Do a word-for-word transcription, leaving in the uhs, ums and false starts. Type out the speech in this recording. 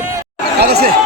আছে।